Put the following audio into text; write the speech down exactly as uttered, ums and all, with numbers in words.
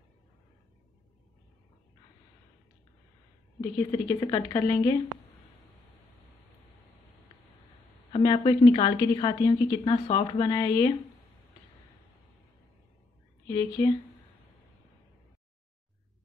देखिए इस तरीके से कट कर लेंगे। अब मैं आपको एक निकाल के दिखाती हूँ कि कितना सॉफ्ट बना है ये। ये देखिए।